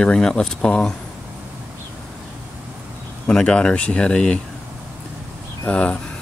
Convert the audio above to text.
Favoring that left paw. When I got her, she had a